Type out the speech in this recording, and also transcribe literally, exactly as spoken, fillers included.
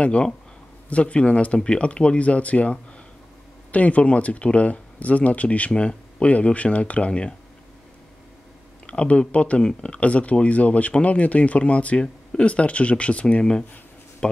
Za chwilę nastąpi aktualizacja. Te informacje, które zaznaczyliśmy, pojawią się na ekranie. Aby potem zaktualizować ponownie te informacje, wystarczy, że przesuniemy.